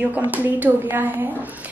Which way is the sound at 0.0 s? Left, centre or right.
Right.